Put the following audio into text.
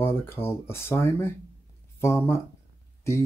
Called Asyme Pharma.